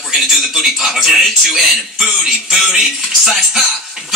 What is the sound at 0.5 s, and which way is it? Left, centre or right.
Speech, centre.